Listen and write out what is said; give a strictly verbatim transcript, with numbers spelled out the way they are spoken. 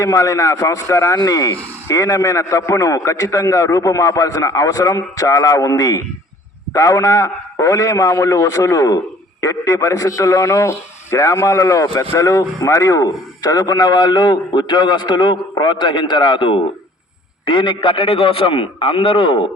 మాలిన సంస్కారాన్ని, హీనమైన తప్పును ఖచ్చితంగా రూపుమాపాల్సిన అవసరం చాలా ఉంది. కావున హోలీ మామూలు వసూలు ఎట్టి పరిస్థితుల్లోనూ గ్రామాలలో పెద్దలు మరియు చదువుకున్న వాళ్ళు, ఉద్యోగస్తులు ప్రోత్సహించరాదు. దీని కట్టడి కోసం అందరూ.